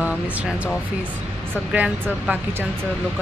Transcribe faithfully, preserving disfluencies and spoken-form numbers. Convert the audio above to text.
मिस्टरांचं ऑफिस, सगळ्यांचं बाकीच्यांचं लोक.